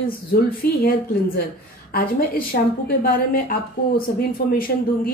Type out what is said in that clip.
Zulfi hair cleanser. आज मैं इस शैम्पू के बारे में आपको सभी इंफॉर्मेशन दूंगी।